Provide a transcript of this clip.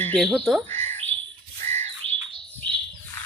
বের হতো।